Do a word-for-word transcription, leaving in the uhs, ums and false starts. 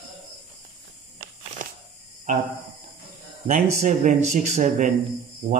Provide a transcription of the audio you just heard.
At nine seven six seven one.